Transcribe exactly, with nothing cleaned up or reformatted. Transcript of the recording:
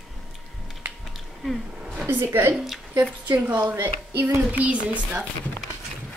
Mm. Is it good? You have to drink all of it, even the peas and stuff.